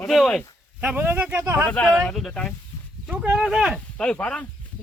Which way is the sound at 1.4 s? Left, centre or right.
Right.